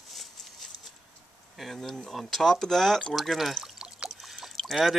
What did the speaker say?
And then on top of that, we're going to add